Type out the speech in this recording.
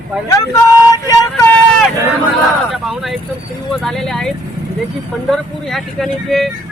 भावना एकदम तीव्र झालेल्या आहेत, जे की पंढरपूर ह्या ठिकाणी जे.